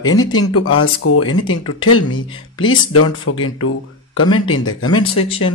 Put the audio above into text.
Anything to ask or anything to tell me, please don't forget to comment in the comment section.